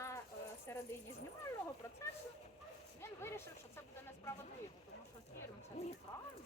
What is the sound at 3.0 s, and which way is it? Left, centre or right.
Speech, centre.